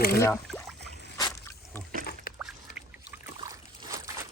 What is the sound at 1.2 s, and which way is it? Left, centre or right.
Rowboat, centre.